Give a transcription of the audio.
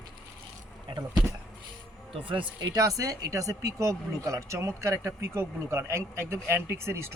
এটা তো ফ্রেন্ডস, এটা আছে peacock blue colour, চমৎকার একটা peacock blue colour, একদম অ্যান্টিক্সের।